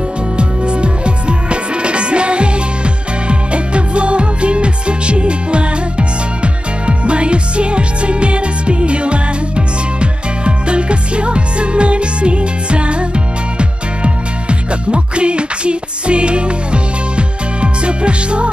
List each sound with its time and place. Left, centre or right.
0.4 s music: right